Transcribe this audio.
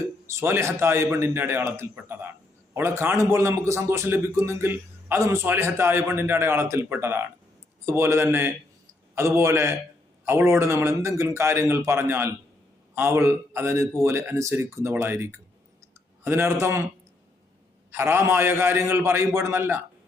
സ്വാലിഹത്തായ പെണ്ണിന്റെ അടയാളത്തിൽപ്പെട്ടതാണ്. അവളെ കാണുമ്പോൾ നമുക്ക് സന്തോഷം ലഭിക്കുന്നെങ്കിൽ അതും സ്വാലിഹത്തായ പെണ്ണിന്റെ അടയാളത്തിൽപ്പെട്ടതാണ്. അതുപോലെ അവളോട് നമ്മൾ എന്തെങ്കിലും കാര്യങ്ങൾ പറഞ്ഞാൽ അവൾ അതിനെപോലെ അനുസരിക്കുന്നവളായിരിക്കും. അതിനർത്ഥം ഹറാമായ കാര്യങ്ങൾ പറയുമ്പോഴെന്നല്ല.